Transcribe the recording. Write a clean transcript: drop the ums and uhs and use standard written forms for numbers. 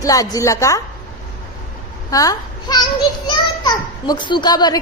आजीला का? हा. सांगितलं होतं. मग सू का बरं?